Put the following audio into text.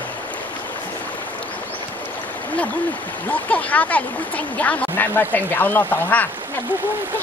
Naaiv mbuo mingh lorz gaengh haa daaih liuz mbuo zaeng mbiauz nor. Naaiv maaih zaeng mbiauz nor dorngx hnangv. Naaiv mbuo mingh gaengh